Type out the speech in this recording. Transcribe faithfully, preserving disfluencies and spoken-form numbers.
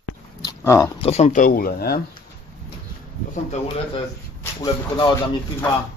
O, to są te ule, nie? To są te ule, to jest ule wykonała dla mnie firma.